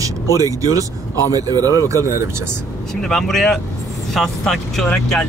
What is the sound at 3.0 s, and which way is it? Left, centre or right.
Speech, centre.